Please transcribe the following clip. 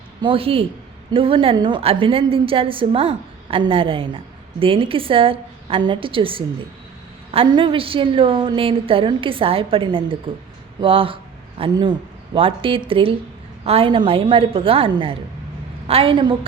మోహి, నువ్వు నన్ను అభినందించాలి సుమా అన్నారాయన. దేనికి సార్ అన్నట్టు చూసింది. అన్ను విషయంలో నేను తరుణ్కి సాయపడినందుకు. వాహ్ అన్ను, what a thrill ఆయన మైమరుపుగా అన్నారు. ఆయన ముఖం.